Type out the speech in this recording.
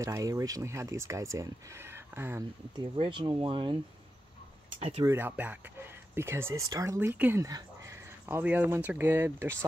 That I originally had these guys in. The original one, I threw it out back because it started leaking. All the other ones are good. They're